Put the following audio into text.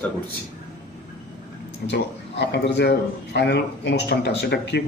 করছি। তো আপনাদের যে ফাইনাল অনুষ্ঠানটা, সেটা কি?